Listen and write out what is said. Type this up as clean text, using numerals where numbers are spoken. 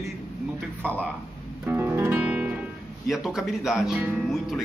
Não tem o que falar. E a tocabilidade, muito legal.